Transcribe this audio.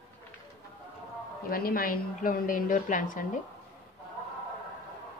ఇవన్నీ మా ఇంట్లో ఉండే ఇండోర్ ప్లాంట్స్ అండి.